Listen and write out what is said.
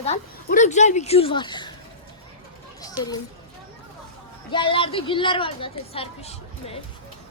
Burada güzel bir gül var. Göstereyim. Yerlerde güller var zaten serpişme.